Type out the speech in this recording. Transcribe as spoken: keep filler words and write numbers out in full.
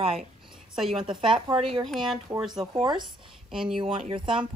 Right. So you want the fat part of your hand towards the horse, and you want your thumb